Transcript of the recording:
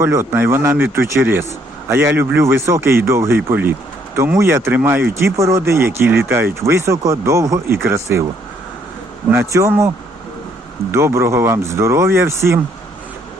Польотна, і вона не тучерез. А я люблю високий і довгий політ. Тому я тримаю ті породи, які літають високо, довго і красиво. На цьому доброго вам здоров'я всім.